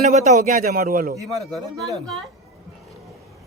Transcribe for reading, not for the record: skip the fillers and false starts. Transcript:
મને બતાવો ક્યાં છે મારું? હાલો. એ મારે ઘરે પડ્યા ને.